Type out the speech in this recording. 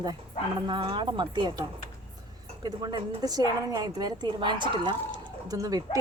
അതെ, നമ്മുടെ നാടൻ മത്തി കേട്ടോ. അപ്പം ഇതുകൊണ്ട് എന്ത് ചെയ്യണമെന്ന് ഞാൻ ഇതുവരെ തീരുമാനിച്ചിട്ടില്ല. ഇതൊന്ന് വെട്ടി.